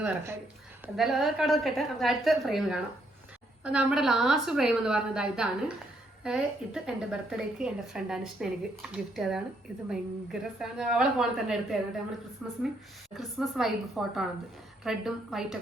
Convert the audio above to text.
വേറെ കാര്യം. എന്തായാലും അതൊക്കെ അവിടെ നിൽക്കട്ടെ, നമുക്ക് അടുത്ത ഫ്രെയിം കാണാം. അത് നമ്മുടെ ലാസ്റ്റ് ഫ്രെയിം എന്ന് പറഞ്ഞത് ഇതാണ്. ഇത് എന്റെ ബർത്ത്ഡേക്ക് എന്റെ ഫ്രണ്ട് അനുഷ്ണ എനിക്ക് ഗിഫ്റ്റ് ചെയ്തതാണ്. ഇത് ഭയങ്കര രസമാണ്. അവളെ ഫോണിൽ തന്നെ എടുത്തായിരുന്നു കേട്ടോ. നമ്മുടെ ക്രിസ്മസിന് Christmas vibe photo ആണത്. റെഡും വൈറ്റൊക്കെ.